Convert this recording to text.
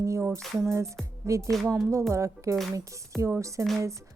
Beğeniyorsanız ve devamlı olarak görmek istiyorsanız.